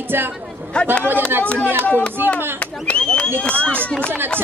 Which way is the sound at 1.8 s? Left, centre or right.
Left.